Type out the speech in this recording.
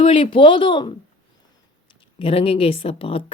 போதும். இறங்குங்க ஏசப்பா.